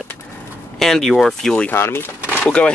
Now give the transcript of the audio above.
And your fuel economy. We'll go ahead.